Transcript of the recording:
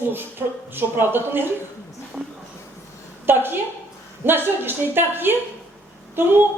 Ну, що правда, то не гріх. Так є. На сьогоднішній так є. Тому.